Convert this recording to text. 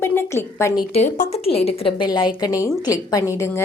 பட்டனை கிளிக் பண்ணிட்டு பக்கத்தில் இருக்கிற பெல் ஐக்கனையும் கிளிக் பண்ணிடுங்க.